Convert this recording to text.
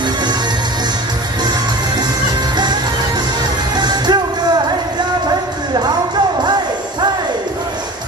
六个黑加彭子豪，Go 嘿嘿。